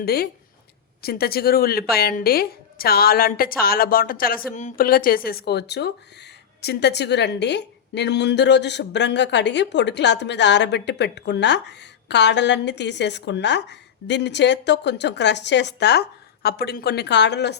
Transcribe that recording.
చింత చిగురు ఉల్లిపాయ అండి. చాలా అంటే చాలా బాగుంటుంది. చాలా సింపుల్గా చేసేసుకోవచ్చు. చింత చిగురు అండి, నేను ముందు రోజు శుభ్రంగా కడిగి పొడి క్లాత్ మీద ఆరబెట్టి పెట్టుకున్నా. కాడలన్నీ తీసేసుకున్నా. దీన్ని చేత్తో కొంచెం క్రష్ చేస్తా, అప్పుడు ఇంకొన్ని కాడలు.